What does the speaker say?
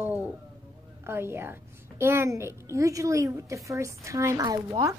Yeah. And usually the first time I walk